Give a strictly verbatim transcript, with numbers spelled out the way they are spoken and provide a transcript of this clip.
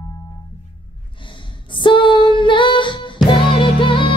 そんな誰か。